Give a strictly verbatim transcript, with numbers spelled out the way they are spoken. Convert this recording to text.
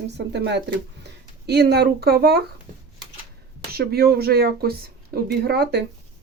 Сантиметрів. І на рукавах, щоб його вже якось обіграти.